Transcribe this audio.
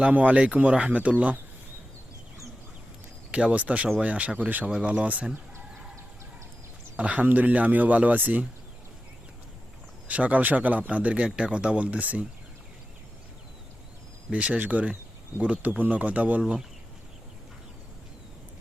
আসসালামু আলাইকুম রহমতুল্লাহ। কি অবস্থা সবাই? আশা করি সবাই ভালো আছেন। আলহামদুলিল্লাহ, আমিও ভালো আছি। সকাল সকাল আপনাদেরকে একটা কথা বলতেছি, বিশেষ করে গুরুত্বপূর্ণ কথা বলবো।